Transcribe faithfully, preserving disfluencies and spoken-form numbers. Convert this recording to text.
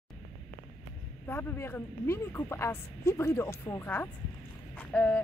We hebben weer een Mini Cooper S hybride op voorraad. Uh,